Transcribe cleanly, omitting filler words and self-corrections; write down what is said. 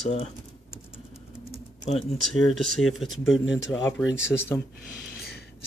Buttons here to see if it's booting into the operating system.